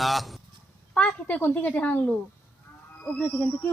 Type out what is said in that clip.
পাখিতে কোন থেকে টেহা আনলো? উপরে থেকে কিন্তু কেউ।